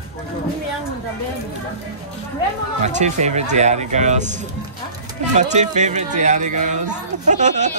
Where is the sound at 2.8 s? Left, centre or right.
Right.